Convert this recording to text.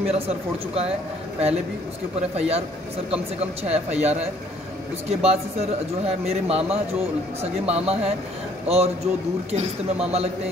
मेरा सर फोड़ चुका है पहले भी, उसके ऊपर FIR sir कम से कम 6 FIR है। उसके बाद से सर जो है मेरे मामा जो सगे मामा हैं और जो दूर के रिश्ते में मामा लगते हैं।